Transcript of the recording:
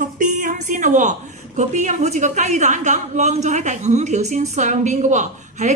個 B 音先啦喎，個 B 音好似個雞蛋咁，晾咗喺第五條線上邊嘅喎，係。